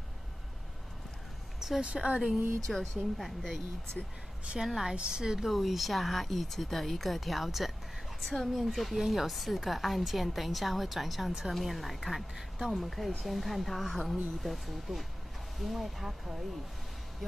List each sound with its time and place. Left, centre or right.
1.6 s a sound: centre
2.0 s speech: centre
2.7 s a woman's voice: centre
4.6 s a woman's voice: centre
5.5 s a woman's voice: centre